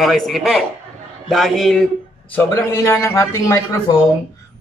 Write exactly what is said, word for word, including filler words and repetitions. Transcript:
Okay, sige po. Dahil sobrang hina ng ating microphone,